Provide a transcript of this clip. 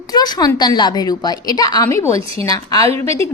সন্তান লাভের উপায়। এটা আমি বলছি না, আয়ুর্বেদিক।